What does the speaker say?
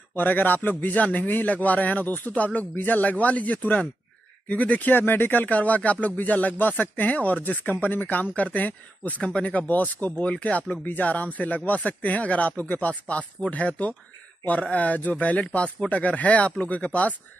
और अगर आप लोग वीज़ा नहीं लगवा रहे हैं ना दोस्तों, तो आप लोग वीज़ा लगवा लीजिए तुरंत, क्योंकि देखिए मेडिकल करवा के आप लोग वीज़ा लगवा सकते हैं। और जिस कंपनी में काम करते हैं उस कंपनी का बॉस को बोल के आप लोग वीज़ा आराम से लगवा सकते हैं, अगर आप लोग के पास पासपोर्ट है तो। और जो वैलिड पासपोर्ट अगर है आप लोगों के पास।